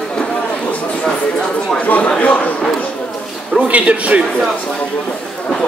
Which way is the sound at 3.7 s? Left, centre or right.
Right.